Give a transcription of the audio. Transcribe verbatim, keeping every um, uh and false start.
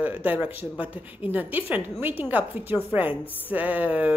direction, but in a different, meeting up with your friends, uh,